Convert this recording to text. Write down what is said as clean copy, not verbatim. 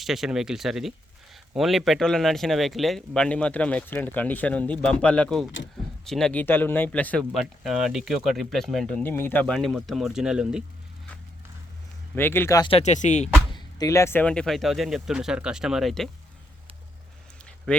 Registration vehicle sir ఇది. Only petrol నడిచిన వెహికలే. బండి మాత్రం ఎక్సలెంట్ కండిషన్ ఉంది. బంపర్లకు చిన్న గీతాలు ఉన్నాయి. ప్లస్ డిక్కీ ఒకటి రీప్లేస్మెంట్ ఉంది. మిగతా బండి మొత్తం ఒరిజినల్ ఉంది. వెహికల్ కాస్ట్ వచ్చేసి 3,75,000 చెప్తుండు సార్ కస్టమర్ అయితే.